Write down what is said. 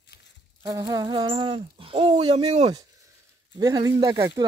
Jala, jala, jala, jala. Uy, amigos. Vean linda captura.